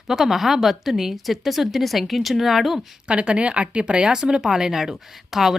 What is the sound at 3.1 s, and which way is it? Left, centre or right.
Speech, right.